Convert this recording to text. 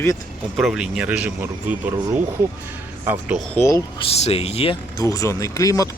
Управління режиму вибору руху, автохол, все є, двохзонний клімат.